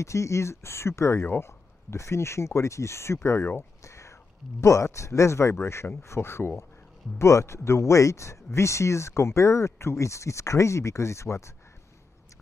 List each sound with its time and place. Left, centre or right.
0.0 s speech: left
3.8 s speech: left